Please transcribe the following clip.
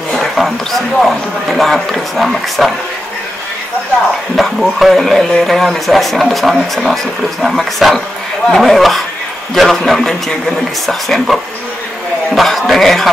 Ñuy défendre suñu candidat bilan président Macky Sall, ndax boo xoolee les réalisations de son excellence le président Macky Sall, li may wax Jolof ñoom dañ cee gën a gis sax seen bopp, ndax dangay xam.